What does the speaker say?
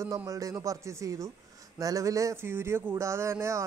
നമ്മളുടെ നിന്ന് പർച്ചേസ് ചെയ്തു. നിലവിൽ ഫ്യൂരിയോ കൂടാതെ തന്നെ.